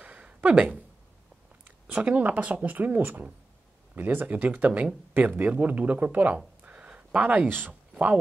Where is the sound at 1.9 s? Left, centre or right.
Right.